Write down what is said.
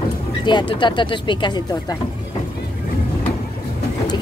Diya, tuta, tuta, pikas ito, ta.